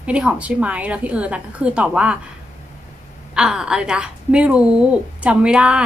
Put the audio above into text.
ไม่ได้หอมใช่ไหมแล้วพี่เอิร์ธก็คือตอบว่า อะไรนะไม่รู้จำไม่ได้